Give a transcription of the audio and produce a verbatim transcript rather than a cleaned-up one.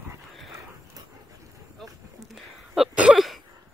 Oh.